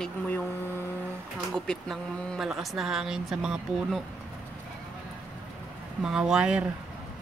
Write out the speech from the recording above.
Mo yung hagupit ng malakas na hangin sa mga puno, mga wire.